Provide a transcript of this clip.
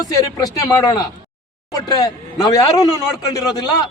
ಸೇರಿ ಪ್ರಶ್ನೆ ಮಾಡೋಣ. ಕೊಟ್ರೆ ನಾವ್ ಯಾರನ್ನು ನೋಡ್ಕೊಂಡಿರೋದಿಲ್ಲ.